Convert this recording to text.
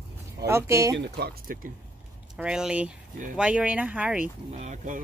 Okay. The clock's ticking. Really? Yeah. Why you're in a hurry? Nah, 'cause